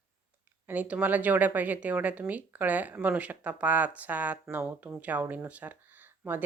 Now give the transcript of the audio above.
आणि तुम्हाला जेवढ्या पाहिजे तेवढ्या तुम्ही कळ्या बनवू शकता, 5, 7, 9 तुमच्या आवडीनुसार. मध्ये.